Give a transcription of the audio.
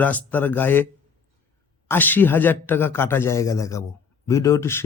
রাস্তার গায়ে 80,000 টাকা কাটা জায়গা দেখাবো। ভিডিওটি।